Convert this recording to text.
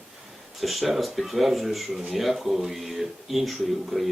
Це ще раз підтверджує, що ніякої іншої України.